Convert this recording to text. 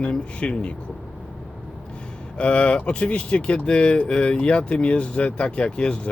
Silniku. Oczywiście, kiedy ja tym jeżdżę tak jak jeżdżę,